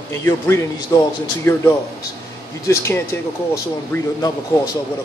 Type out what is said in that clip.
And you're breeding these dogs into your dogs. You just can't take a Kelso and breed another Kelso with a